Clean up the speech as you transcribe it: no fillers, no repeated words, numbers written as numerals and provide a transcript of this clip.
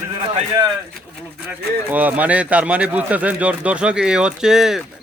ও মানে তার মানে বুঝতেছেন দর্শক, এ হচ্ছে।